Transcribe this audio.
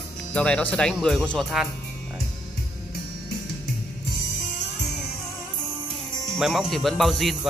Dòng này nó sẽ đánh 10 con sò than. Máy móc thì vẫn bao zin.